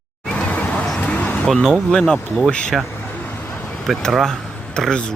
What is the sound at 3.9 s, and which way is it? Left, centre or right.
Speech, centre.